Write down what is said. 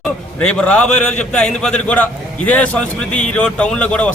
రేపు రాబోయే రోజు చెప్తే అయ్యన్నపాత్రుడు కూడా ఇదే సంస్కృతి ఈ రోజు టౌన్లో కూడా.